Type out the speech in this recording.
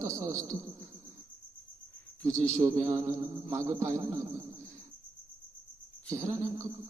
असा असतो. तुझे शोभे आनन, मागं पाहिलं ना आपण, चेहरा नेमका.